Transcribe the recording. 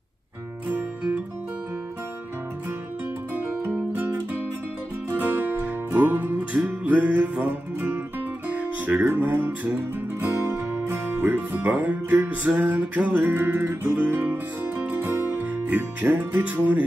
Oh, to live on Sugar Mountain with the barkers and the colored balloons. You can't be 20.